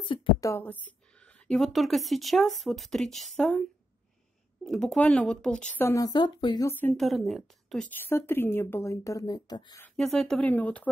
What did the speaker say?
Пыталась. И вот только сейчас, вот в 3 часа, буквально вот полчаса назад появился интернет. То есть часа 3 не было интернета. Я за это время вот